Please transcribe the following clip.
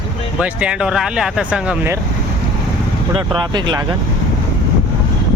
बस स्टँडवर आले आता संगमनेर. पुढं ट्रॉफिक लागन.